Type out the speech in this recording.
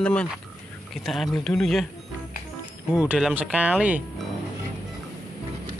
Teman, kita ambil dulu ya. Dalam sekali.